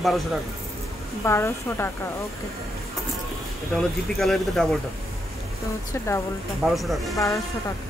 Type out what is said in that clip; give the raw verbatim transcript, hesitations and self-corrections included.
বারোশো টাকা। বারোশো টাকা, ওকে। এটা হলো জিপি কালারের ভিতরে ডাবলটা। এটা হচ্ছে ডাবলটা, বারোশো টাকা। বারোশো টাকা।